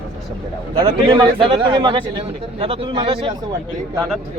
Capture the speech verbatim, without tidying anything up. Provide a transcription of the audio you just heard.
शब्द डावलला. दादा तुम्ही मग- दादा तुम्ही मगाशी दादा तुम्ही मगाशी असं वाटतंय. दादा.